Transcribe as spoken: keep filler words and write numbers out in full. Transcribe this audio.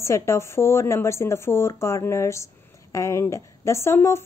Set of four numbers in the four corners, and the sum of